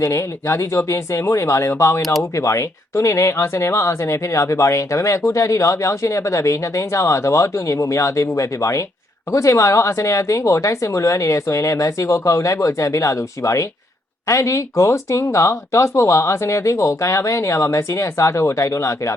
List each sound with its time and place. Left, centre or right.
0.0 s speech: left